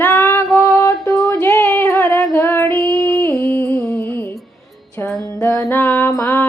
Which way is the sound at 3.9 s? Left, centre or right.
Left.